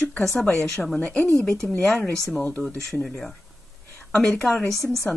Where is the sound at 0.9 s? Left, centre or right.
Centre.